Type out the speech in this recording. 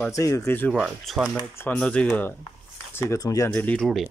把这个给水管穿到这个中间这立柱里。